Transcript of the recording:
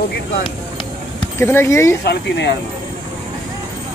कितने की है ये? 3,500 में।